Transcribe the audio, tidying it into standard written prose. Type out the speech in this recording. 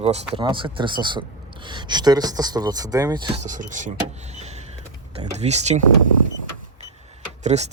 213, 300, 400, 129, 147. Так, 200, 300.